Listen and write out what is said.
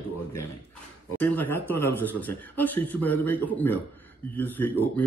Organic. Seems like I thought I was just going to say, I'll teach you how to make oatmeal. You just take oatmeal.